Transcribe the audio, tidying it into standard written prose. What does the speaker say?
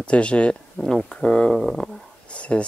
ETG, donc c'est